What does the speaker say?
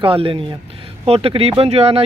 निकाल लेनी है। और तकरीबन जो है ना।